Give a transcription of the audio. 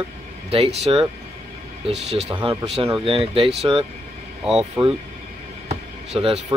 Date syrup. It's just 100% organic date syrup, all fruit. So that's fruit.